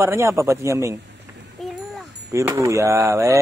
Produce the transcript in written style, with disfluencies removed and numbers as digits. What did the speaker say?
Warnanya apa bajunya, Ming? Biru lah. Biru ya, wes.